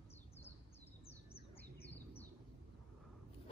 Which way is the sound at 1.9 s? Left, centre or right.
Centre.